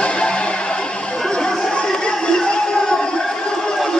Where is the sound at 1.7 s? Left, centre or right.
Left.